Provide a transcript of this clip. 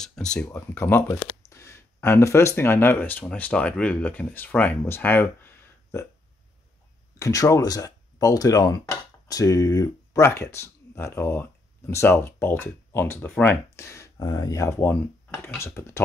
And see what I can come up with. And the first thing I noticed when I started really looking at this frame was how the controllers are bolted on to brackets that are themselves bolted onto the frame. You have one that goes up at the top.